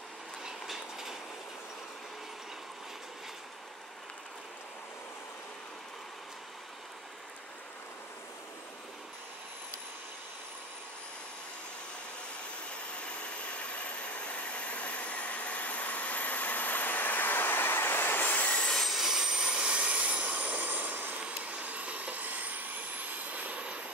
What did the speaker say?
(no speech)